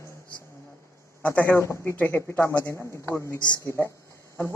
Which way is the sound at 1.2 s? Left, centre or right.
Centre.